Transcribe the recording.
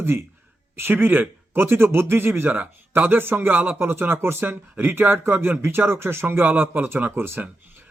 শিবিরের কথিত বুদ্ধিজীবী যারা, তাদের সঙ্গে আলাপ আলোচনা করছেন, রিটায়ার্ড কয়েকজন বিচারকের সঙ্গে আলাপ আলোচনা করছেন।